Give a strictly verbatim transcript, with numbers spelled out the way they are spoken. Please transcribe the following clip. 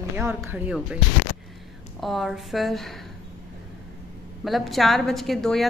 लिया और खड़ी हो गई। और फिर मतलब चार बज के दो या।